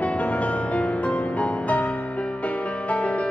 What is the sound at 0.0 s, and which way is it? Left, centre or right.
Music, left.